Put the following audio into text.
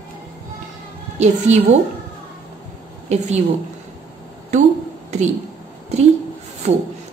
FeO, FeO 2 3 3 4.